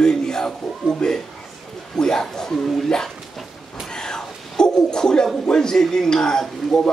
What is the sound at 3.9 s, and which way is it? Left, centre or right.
A man's voice, centre.